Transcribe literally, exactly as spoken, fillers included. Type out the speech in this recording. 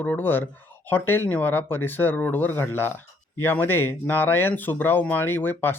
रोडवर हॉटेल निवारा परिसर रोडवर घडला. यामध्ये नारायण सुब्राव माळी वय पास.